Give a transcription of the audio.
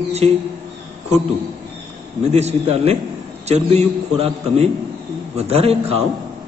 છે? ખોટું. મેદસ્વીતા એટલે ચરબીયુક્ત ખોરાક તમે વધારે ખાઓ.